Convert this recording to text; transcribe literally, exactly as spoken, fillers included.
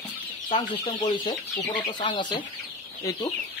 চাং system কৰিছে, ওপৰতো চাং আছে এইটো।